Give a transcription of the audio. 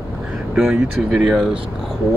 Doing YouTube videos.